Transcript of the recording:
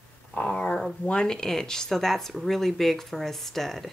are 1 inch, so that's really big for a stud.